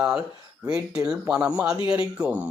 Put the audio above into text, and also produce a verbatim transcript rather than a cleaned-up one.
வீட்டில் பணம் அதிகரிக்கும்.